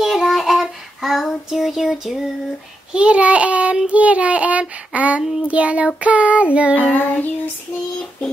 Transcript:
Here I am, how do you do? Here I am, I'm yellow color. Are you sleepy?